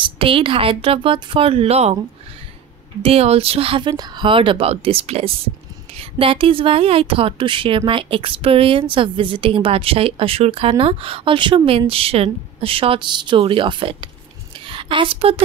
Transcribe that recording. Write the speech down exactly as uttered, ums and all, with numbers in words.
Stayed Hyderabad for long, they also haven't heard about this place. That is why I thought to share my experience of visiting Badshahi Ashurkhana, also mention a short story of it. As per the